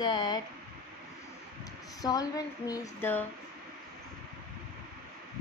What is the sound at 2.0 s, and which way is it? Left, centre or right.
Speech, centre.